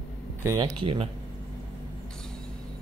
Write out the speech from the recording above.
Tem aqui, né?